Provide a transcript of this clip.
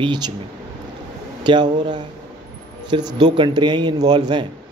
बीच में क्या हो रहा है? सिर्फ दो कंट्रियां ही इन्वॉल्व हैं।